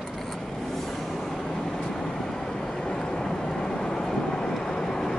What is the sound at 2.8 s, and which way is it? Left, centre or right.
Vehicle, centre.